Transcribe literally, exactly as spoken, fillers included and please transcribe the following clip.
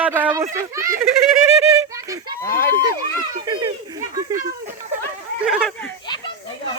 অবস্থা।